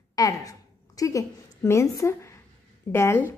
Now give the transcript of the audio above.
error, ठीक है। Means del.